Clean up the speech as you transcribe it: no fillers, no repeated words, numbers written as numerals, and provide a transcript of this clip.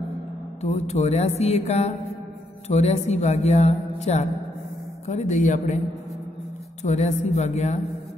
તો 84 એકા 84 ભાગ્યા 4 કરી દઈએ આપણે, 84 ભાગ્યા.